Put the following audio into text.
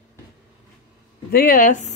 This